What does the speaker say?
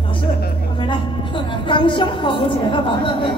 老师，我们来工商服务一下，好不好？